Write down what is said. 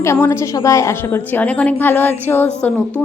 কেমন আছো সবাই? আশা করছি অনেক অনেক ভালো আছো। সো নতুন